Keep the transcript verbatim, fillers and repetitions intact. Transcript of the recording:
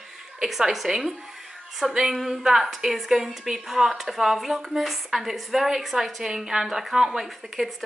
Exciting. Something that is going to be part of our Vlogmas, and it's very exciting, and I can't wait for the kids to